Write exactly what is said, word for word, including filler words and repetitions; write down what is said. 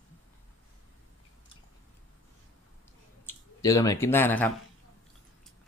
เจอกันใหม่คลิปหน้านะครับ